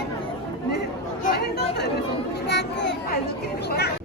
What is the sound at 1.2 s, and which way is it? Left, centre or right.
Chatter, left.